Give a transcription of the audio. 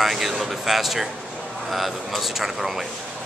Trying to get a little bit faster, but mostly trying to put on weight.